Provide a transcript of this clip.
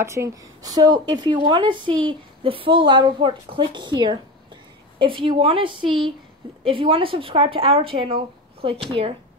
Watching. So if you want to see the full lab report, click here. If you want to subscribe to our channel, click here.